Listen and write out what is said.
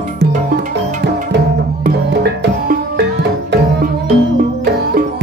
(no speech)